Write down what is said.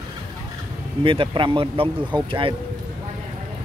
មានតែ50000ដងគឺហូបឆ្អែត។